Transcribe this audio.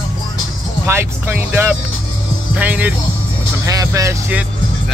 Pipes cleaned up, painted with some half-ass shit.